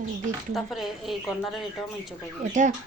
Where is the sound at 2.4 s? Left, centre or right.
Right.